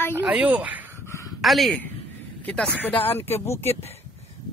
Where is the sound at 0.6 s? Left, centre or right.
Right.